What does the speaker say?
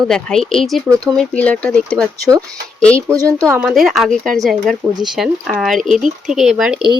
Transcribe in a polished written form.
দেখাই, এই যে প্রথমের পিলারটা দেখতে পাচ্ছ, এই পর্যন্ত আমাদের আগেকার জায়গার পজিশন। আর এদিক থেকে এবার এই